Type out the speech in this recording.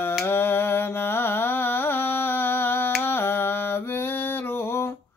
ናብሩ።